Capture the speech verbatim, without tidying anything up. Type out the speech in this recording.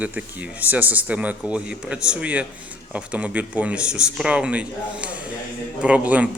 Такі. Вся система екології працює, автомобіль повністю справний. Проблем.